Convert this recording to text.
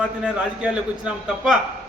రాజకీయాల్లోకి వచ్చినాం తప్ప.